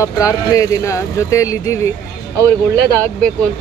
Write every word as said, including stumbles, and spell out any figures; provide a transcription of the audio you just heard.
ಪ್ರಾರ್ಥನೆಯ ದಿನ ಜೊತೆಯಲ್ಲಿದ್ದೀವಿ, ಅವ್ರಿಗೆ ಒಳ್ಳೇದಾಗಬೇಕು ಅಂತ.